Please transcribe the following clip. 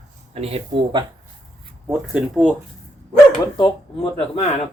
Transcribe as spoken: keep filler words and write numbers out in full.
อันนี้ให้ปูกัน มดขึ้นปู ฝนตกมดแล้วก็มาเนาะ